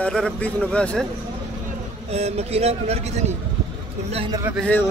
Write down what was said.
Irra Rabbiitu na baase. Makiinaan kun argitanii, wallaahi narra bahee.